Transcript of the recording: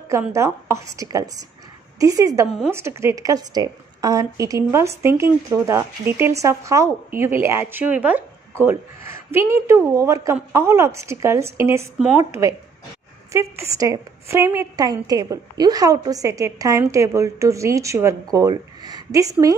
Overcome the obstacles. This is the most critical step and it involves thinking through the details of how you will achieve your goal. We need to overcome all obstacles in a smart way. Fifth step, frame a timetable. You have to set a timetable to reach your goal. This may